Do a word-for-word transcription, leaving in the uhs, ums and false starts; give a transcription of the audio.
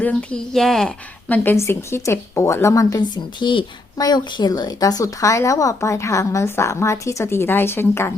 เรื่องที่แย่ มันเป็นสิ่งที่เจ็บปวด แล้วมันเป็นสิ่งที่ไม่โอเคเลย แต่สุดท้ายแล้วว่าปลายทางมันสามารถที่จะดีได้เช่นกัน